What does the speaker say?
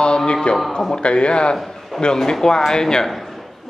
Như kiểu có một cái đường đi qua ấy nhỉ.